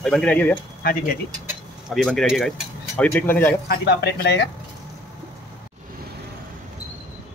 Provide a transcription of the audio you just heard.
भाई बन के रेडी है भैया? हाँ जी भैया जी। अब ये बन के रेडी है गाइस। अभी प्लेट में लगने जाएगा। हाँ जी, आप प्लेट में लगेगा।